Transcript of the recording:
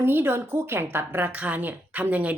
นี้โดนคู่แข่งตัดราคาเนี่ยทำยังไง